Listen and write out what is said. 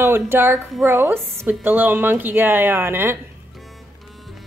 Dark roast with the little monkey guy on it.